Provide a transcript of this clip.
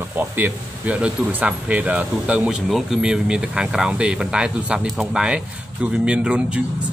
គ្រាប់ទៀត។ វាដូចទូរស័ព្ទប្រភេទទូទៅមួយចំនួន គឺវាមានតែខាងក្រោមទេ ប៉ុន្តែទូរស័ព្ទនេះផងដែរ គឺវាមានរន្ធ។